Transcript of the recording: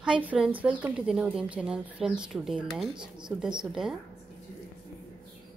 Hi friends, welcome to Dhina Udhayam channel. Friends, today lunch சுட சுட.